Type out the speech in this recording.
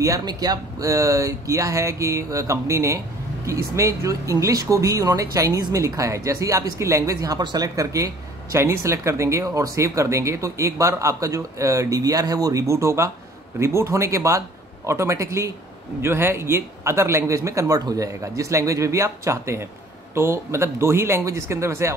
DVR में क्या किया है कि कंपनी ने कि इसमें जो इंग्लिश को भी उन्होंने चाइनीज़ में लिखा है। जैसे ही आप इसकी लैंग्वेज यहाँ पर सेलेक्ट करके चाइनीज़ सेलेक्ट कर देंगे और सेव कर देंगे तो एक बार आपका जो DVR है वो रिबूट होगा। रिबूट होने के बाद ऑटोमेटिकली जो है ये अदर लैंग्वेज में कन्वर्ट हो जाएगा, जिस लैंग्वेज में भी आप चाहते हैं। तो मतलब दो ही लैंग्वेज इसके अंदर वैसे।